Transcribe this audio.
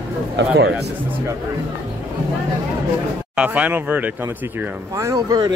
Of course. This discovery. Final verdict on the Tiki Room. Final verdict.